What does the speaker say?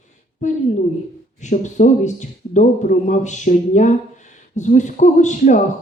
Пильнуй, щоб совість добру мав щодня, з вузького шляху.